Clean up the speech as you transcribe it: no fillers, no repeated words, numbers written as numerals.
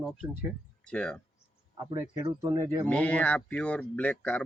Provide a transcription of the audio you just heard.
Option છે? છે. આપણે ખેડૂતોને જે મેં આ પ્યોર બ્લેક.